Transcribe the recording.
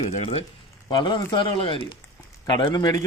വെച്ചേക്കണത്. വളരെ നിസ്സാരമുള്ള കാര്യം. കടയിൽ നിന്ന് മേടിക്കും.